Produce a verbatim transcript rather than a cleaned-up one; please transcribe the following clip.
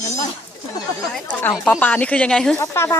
อ้าวปลาปลานี่คือยังไงฮึ ปลาปลา